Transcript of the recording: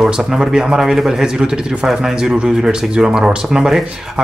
WhatsApp number भी हमारा available है 03359020860 हमारा व्हाट्सअप नंबर है।